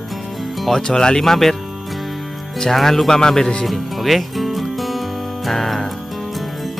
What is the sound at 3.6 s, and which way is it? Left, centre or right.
Music, centre.